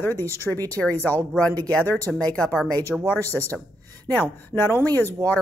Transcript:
These tributaries all run together to make up our major water system. Now, not only is water